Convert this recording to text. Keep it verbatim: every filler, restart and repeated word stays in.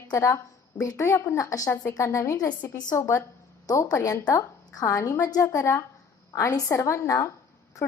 करा. भेटूया पुन्हा अशाच एका नवीन रेसिपीसोबत. तोपर्यंत खा आणि मज्जा करा आणि सर्वांना.